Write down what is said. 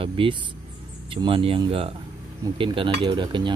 Habis, cuman yang enggak, mungkin karena dia udah kenyang.